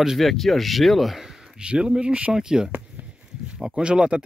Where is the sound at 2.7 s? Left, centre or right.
Right.